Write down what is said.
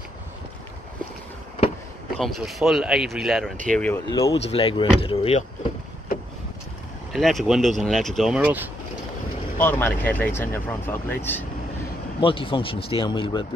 Comes with full ivory leather interior with loads of leg room to the rear. Electric windows and electric door mirrors. Automatic headlights and your front fog lights. Multifunction steering wheel with